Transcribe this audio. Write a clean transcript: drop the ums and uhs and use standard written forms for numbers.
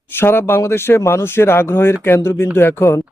সারা বাংলাদেশে মানুষের আগ্রহের কেন্দ্রবিন্দু এখন।